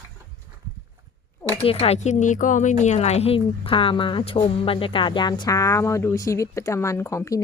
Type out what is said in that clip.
โอเคค่ะ คลิปนี้ก็ไม่มีอะไรให้พามาชมบรรยากาศยามเช้ามาดูชีวิตประจำวันของพี่